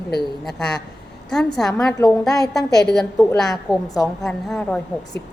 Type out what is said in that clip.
เลยนะคะ ท่านสามารถลงได้ตั้งแต่เดือนตุลาคม